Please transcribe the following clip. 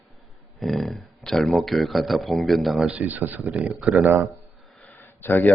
예, 잘못 교육하다 봉변당할 수 있어서 그래요. 그러나 자기